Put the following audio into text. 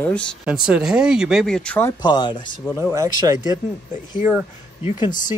And said, hey, you made me a tripod. I said, well, no, actually I didn't. But here you can see.